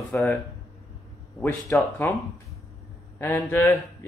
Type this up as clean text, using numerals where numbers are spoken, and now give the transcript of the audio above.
Of Wish.com, and